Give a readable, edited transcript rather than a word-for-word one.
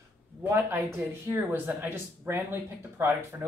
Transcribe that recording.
What I did here was that I just randomly picked a product for no